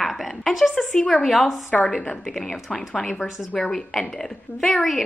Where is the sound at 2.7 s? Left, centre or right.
Centre.